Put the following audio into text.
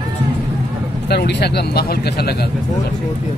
Sir, Orissa का माहौल कैसा लगा? बहुत ही।